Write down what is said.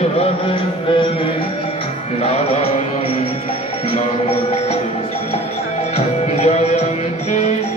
Devi Narayan Namostute. Jayanti.